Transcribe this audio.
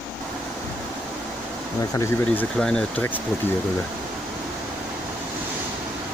Und dann kann ich über diese kleine Drecksbrücke hier rüber.